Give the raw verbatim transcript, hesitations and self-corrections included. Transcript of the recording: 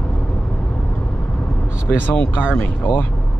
Suspensão Carmen, ó.